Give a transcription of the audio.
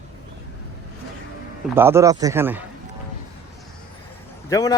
বাদর আছে এখানে। যেমন।